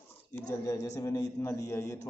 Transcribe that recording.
ये जल जाए। जैसे मैंने इतना लिया, ये थोड़ा।